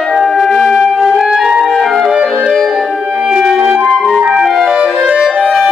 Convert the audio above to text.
(no speech)